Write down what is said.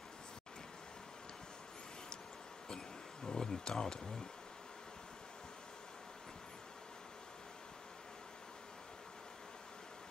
问道的问。